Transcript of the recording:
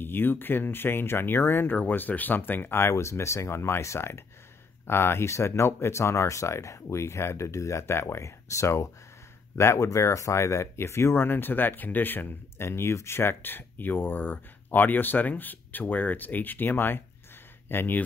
you can change on your end, or was there something I was missing on my side? He said, nope, it's on our side. We had to do that that way. So that would verify that if you run into that condition and you've checked your audio settings to where it's HDMI and you've